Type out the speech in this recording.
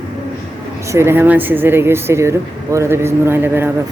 Şöyle hemen sizlere gösteriyorum. Bu arada biz Nuray'la beraber.